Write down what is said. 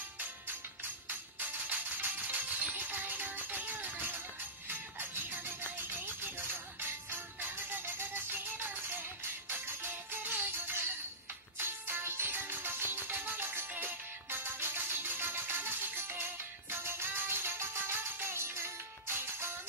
知りたいなんて言うなよ。諦めないで生きろよ。そんな歌が正しいなんて馬鹿げてるよな。実際自分は死んでもよくて、周りが死んだら悲しくて、それが嫌だからっていう。